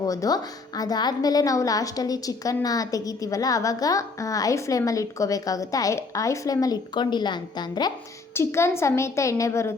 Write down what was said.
ಅದಾದಮೇಲೆ ನಾವು ಲಾಸ್ಟಲ್ಲಿ ಚಿಕನ್ನ ತೆಗಿತೀವಲ್ಲ, ಆವಾಗ ಹೈ ಫ್ಲೇಮಲ್ಲಿ ಇಟ್ಕೋಬೇಕಾಗುತ್ತೆ. ಹೈ ಫ್ಲೇಮಲ್ಲಿ ಇಟ್ಕೊಂಡಿಲ್ಲ ಅಂತ ಅಂದರೆ ಚಿಕನ್ ಸಮೇತ ಎಣ್ಣೆ ಬರುತ್ತೆ.